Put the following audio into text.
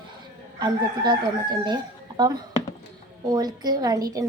അനുജത്തികളൊക്കെ വന്നിട്ടുണ്ട്. അപ്പം ഓൽക്ക് വേണ്ടിയിട്ട്.